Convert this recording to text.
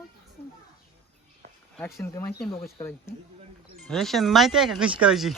Action काय माहिती आहे कशी करायची? ॲक्शन माहिती आहे का कशी करायची?